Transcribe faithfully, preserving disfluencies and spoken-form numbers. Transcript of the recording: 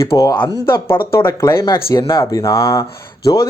இப்போது அந்த படத்தோட கிளைமேக்ஸ் என்ன அப்படின்னா, ஜோதி.